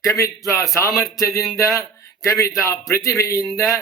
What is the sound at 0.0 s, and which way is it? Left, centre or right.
A man's voice, left.